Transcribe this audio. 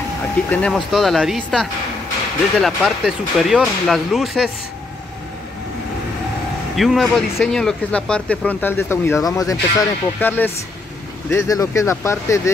Aquí tenemos toda la vista desde la parte superior, las luces y un nuevo diseño en lo que es la parte frontal de esta unidad. Vamos a empezar a enfocarles desde lo que es la parte